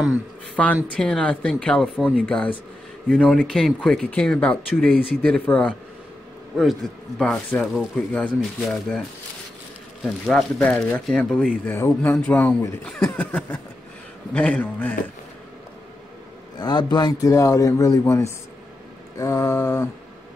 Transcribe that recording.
Fontana, I think, California, guys. You know, and it came quick. It came in about 2 days. He did it for where's the box at real quick, guys? Let me grab that. Then drop the battery. I can't believe that. Hope nothing's wrong with it. Man, oh man. I blanked it out. I didn't really want to.